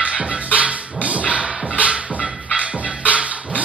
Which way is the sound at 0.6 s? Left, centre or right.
Right.